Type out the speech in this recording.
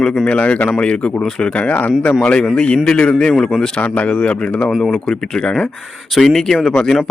உங்களுக்கு மேலாக கனமழை இருக்கக்கூடும்னு சொல்லியிருக்காங்க. அந்த மழை வந்து இன்றிலிருந்தே உங்களுக்கு வந்து ஸ்டார்ட் ஆகுது அப்படின்றத வந்து உங்களுக்கு குறிப்பிட்டிருக்காங்க. ஸோ இன்றைக்கே வந்து பார்த்தீங்கன்னா